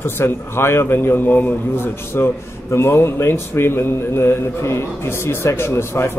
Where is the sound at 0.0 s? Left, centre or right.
Left.